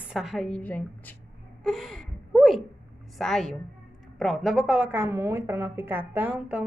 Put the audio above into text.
Sair, gente. Ui, saiu. Pronto, não vou colocar muito pra não ficar tão, tão,